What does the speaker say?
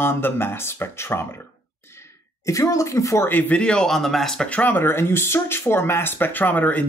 On the mass spectrometer. If you are looking for a video on the mass spectrometer and you search for mass spectrometer in